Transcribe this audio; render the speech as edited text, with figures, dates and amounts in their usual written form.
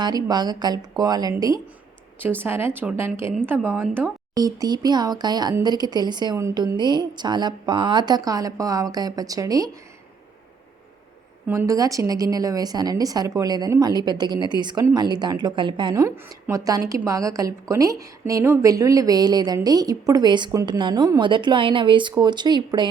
బాగా కలుపుకోవాలండి. చూసారా, చూడడానికి ఎంత బాగుందో. ఈ తీపి ఆవకాయ అందరికీ తెలిసే ఉంటుంది. చాలా పాతకాలపు ఆవకాయ పచ్చడి. ముందుగా చిన్న గిన్నెలో వేసానండి, సరిపోలేదని మళ్ళీ పెద్ద గిన్నె తీసుకొని మళ్ళీ దాంట్లో కలిపాను. మొత్తానికి బాగా కలుపుకొని నేను వెల్లుల్లి వేయలేదండి, ఇప్పుడు వేసుకుంటున్నాను. మొదట్లో అయినా వేసుకోవచ్చు, ఇప్పుడైనా.